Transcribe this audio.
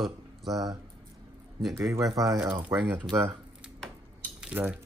Ra những cái wifi ở quanh nhà chúng ta. Đây.